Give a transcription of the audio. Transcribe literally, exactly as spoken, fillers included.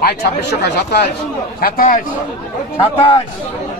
আয় ছাব্বিশশো সাতাশ সাতাশ সাতাশ।